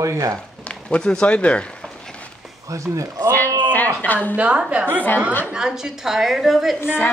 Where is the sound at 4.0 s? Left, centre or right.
Left.